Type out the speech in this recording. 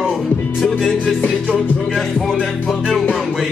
Till then, just sit your drunk ass on that fucking runway.